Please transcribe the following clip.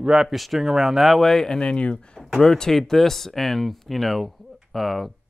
Wrap your string around that way, and then you rotate this and, you know,